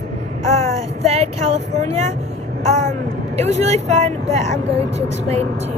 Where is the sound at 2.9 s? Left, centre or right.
Right.